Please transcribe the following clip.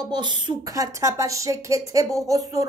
Sukata bashekete bohosoro.